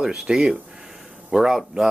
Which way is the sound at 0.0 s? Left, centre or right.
Centre.